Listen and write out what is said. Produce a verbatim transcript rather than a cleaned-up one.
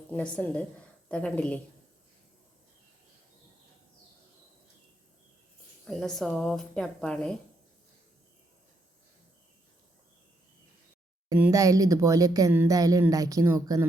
Softness ഉണ്ട്. ഇതാ കണ്ടില്ലേ, നല്ല സോഫ്റ്റ് അപ്പാണ്. എന്തായാലും ഇതുപോലെയൊക്കെ എന്തായാലും ഉണ്ടാക്കി നോക്കുക.